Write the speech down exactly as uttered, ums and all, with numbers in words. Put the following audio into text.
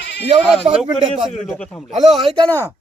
एवढा पाच मिनिटं, पाच मिनिटं. लोक थांबले. हॅलो, ऐका ना.